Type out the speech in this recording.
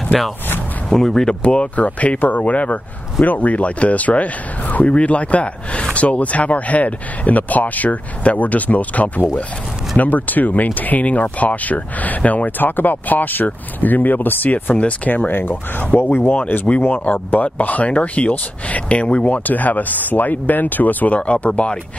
Now, when we read a book or a paper or whatever, we don't read like this, right? We read like that. So let's have our head in the posture that we're just most comfortable with. Number two, maintaining our posture. Now, when I talk about posture, you're going to be able to see it from this camera angle. What we want is we want our butt behind our heels, and we want to have a slight bend to us with our upper body.